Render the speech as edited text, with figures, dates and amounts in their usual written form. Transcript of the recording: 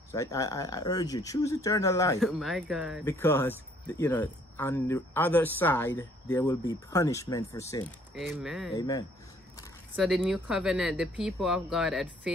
So I urge you, choose eternal life. My God. Because, you know, on the other side, there will be punishment for sin. Amen. Amen. So the new covenant, the people of God had